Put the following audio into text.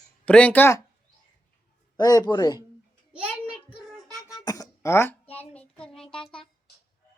प्रियंका, अय पोरे. ॲडमिट करून टाका. आ. ॲडमिट करून टाका.